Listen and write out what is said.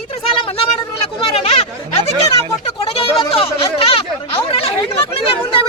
ರೈತರ ಸಾಲ ಮನ್ನಾ ಮಾಡಿದ್ರಲ್ಲ ಕುಮಾರಣ್ಣ, ಅದಕ್ಕೆ ನಾವು ಕೊಟ್ಟು ಕೊಡುಗೆ ಇವತ್ತು, ಆಯ್ತಾ? ಅವರೆಲ್ಲ ಹೆಣ್ಮಕ್ಳಿಗೆ ಮುಂದೆ.